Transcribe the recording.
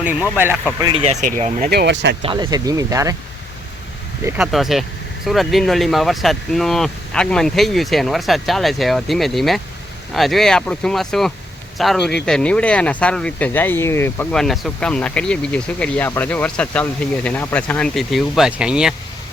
Mobile આખો પલળી જશે રહ્યો હમણાં. જો વરસાદ ચાલે છે ધીમી ધારે દેખાતો છે. સુરત ડિંડોલીમાં વરસાદનું આગમન થઈ ગયું છે અને વરસાદ ચાલે છે હવે ધીમે ધીમે. હા, જોઈએ આપણું ચોમાસું સારું રીતે નીવડે અને સારું રીતે જાય એ ભગવાનના શુભકામના કરીએ, બીજું શું કરીએ આપણે. જો વરસાદ ચાલુ થઈ ગયો છે અને આપણે શાંતિથી ઊભા છે અહીંયા.